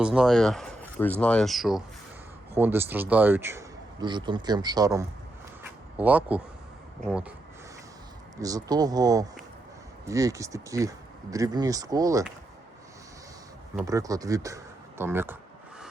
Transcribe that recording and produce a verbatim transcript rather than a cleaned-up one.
Знає, той знає, що Хонди страждають дуже тонким шаром лаку. От. Із-за того є якісь такі дрібні сколи, наприклад, від там як.